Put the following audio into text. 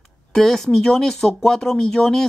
3 millones o 4 millones.